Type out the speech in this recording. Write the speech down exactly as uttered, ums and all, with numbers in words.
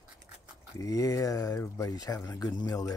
Yeah, everybody's having a good meal there.